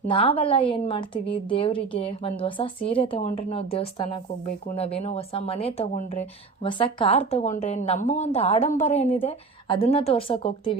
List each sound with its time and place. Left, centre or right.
0.1 s speech: left